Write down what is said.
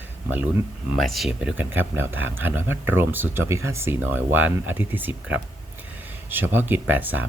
มาลุ้นมาเชียร์ไปด้วยกันครับ แนวทางฮานอยมัดรวมสุดจอพิฆาต4หน่อยวันอาทิตย์ที่ 10 ครับ เฉพาะกิจ 83